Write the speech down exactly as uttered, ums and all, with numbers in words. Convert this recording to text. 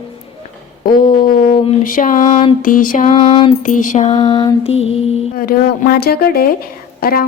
ओम शांती शांती शांती. तर माझ्याकडे.